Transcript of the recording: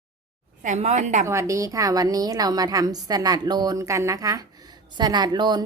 แซลมอนดับสวัสดีค่ะ วันนี้เรามาทำสลัดโรลกันนะคะ สลัดโรล